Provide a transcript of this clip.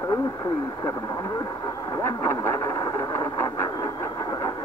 03700 100 700.